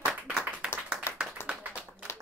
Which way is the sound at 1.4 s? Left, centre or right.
Left.